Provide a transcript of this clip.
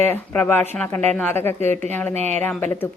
പ്രഭാഷണമൊക്കെ ഉണ്ടായിരുന്നു. അതൊക്കെ കേട്ടു ഞങ്ങൾ നേരെ അമ്പലത്തിൽ.